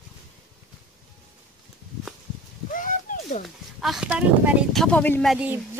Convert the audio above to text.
Axtarırdı məni, tapa bilmədi.